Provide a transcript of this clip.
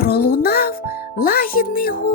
Пролунав лагідний.